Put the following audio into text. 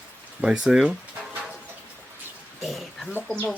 맛있어요? 네, 밥 먹고.